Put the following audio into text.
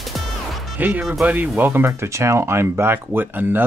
Hey everybody, welcome back to the channel. I'm back with another